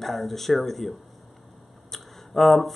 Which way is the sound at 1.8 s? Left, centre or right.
Centre.